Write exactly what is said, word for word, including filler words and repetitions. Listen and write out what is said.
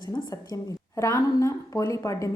సత్యం ఇది. రానున్న పోలీపాడ్యమి.